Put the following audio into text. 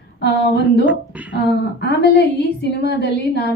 ಒಂದು ಆಮೇಲೆ ಈ ಸಿನಿಮಾದಲ್ಲಿ ನಾನು.